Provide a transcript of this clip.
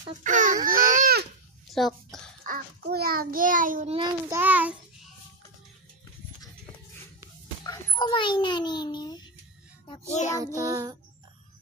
Sok. Aku lagi ayunan, guys. Aku mainan ini. Aku lagi.